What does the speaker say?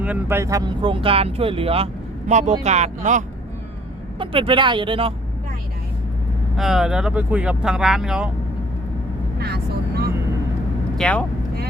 เงินไปทำโครงการช่วยเหลือ มอบโอกาสเนาะ มันเป็นไปได้อยู่ด้วยเนาะ ได้ได้ เออเดี๋ยวเราไปคุยกับทางร้านเขา หนาสนเนาะ แจ๋ว แล้